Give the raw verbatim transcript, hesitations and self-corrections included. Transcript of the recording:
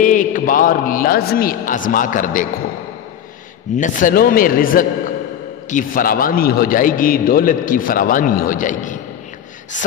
एक बार लाजमी आजमा कर देखो, नस्लों में रिज़्क की फरावानी हो जाएगी, दौलत की फरावानी हो जाएगी।